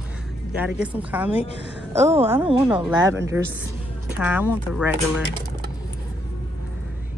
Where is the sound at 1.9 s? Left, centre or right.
Centre.